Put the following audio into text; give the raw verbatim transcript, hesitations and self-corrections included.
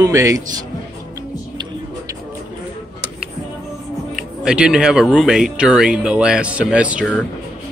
Roommates. I didn't have a roommate during the last semester.